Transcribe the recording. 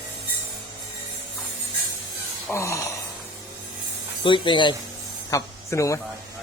ตุ้ยเป็นไง ขับสนุกไหม